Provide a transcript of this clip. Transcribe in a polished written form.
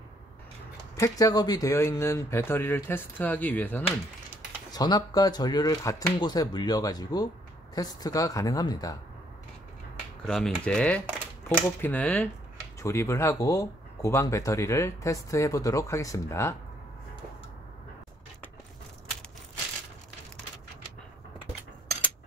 팩 작업이 되어 있는 배터리를 테스트하기 위해서는 전압과 전류를 같은 곳에 물려 가지고 테스트가 가능합니다. 그러면 이제 포고핀을 조립을 하고 고방 배터리를 테스트 해 보도록 하겠습니다.